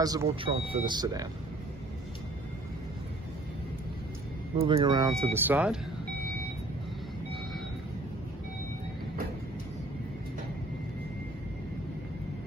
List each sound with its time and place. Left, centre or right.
0.0 s speech: centre
4.6 s speech: right; by 5.8 s centre